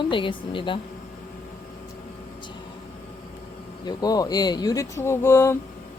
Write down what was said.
되겠습니다. 자, 요거 예, 유리투구금.